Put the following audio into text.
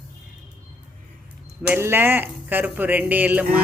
வெள்ளை கருப்பு ரெண்டு எள்ளுமா.